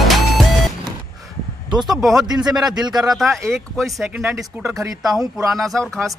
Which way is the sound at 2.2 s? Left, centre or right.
Right.